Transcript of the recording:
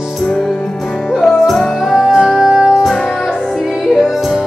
Oh, I see you.